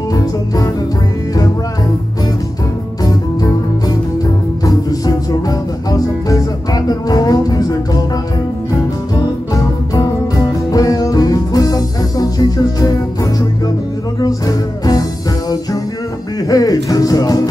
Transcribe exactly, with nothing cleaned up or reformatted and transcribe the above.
To learn and read and write. Just sits around the house and plays that rock and roll music all night. Well, he put some tacks on teacher's chair, put chewing gum in little girl's hair. Now, Junior, behave yourself.